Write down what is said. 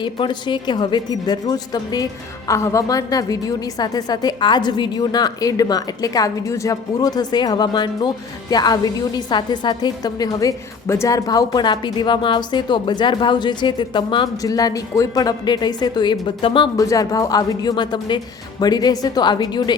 એ પણ છે કે હવેથી દરરોજ તમને આ હવામાનના વિડીયોની સાથે સાથે આ જ વિડીયોના એન્ડમાં, એટલે કે આ વિડીયો જ્યાં પૂરો થશે હવામાનનો, ત્યાં આ વિડીયોની સાથે સાથે જ તમને હવે બજાર ભાવ પણ આપી દેવામાં આવશે. તો બજાર ભાવ જે છે તે તમામ જિલ્લાની કોઈ પણ અપડેટ હશે તો એ તમામ બજાર ભાવ આ વિડીયોમાં તમને મળી રહેશે. તો આ વિડીયોને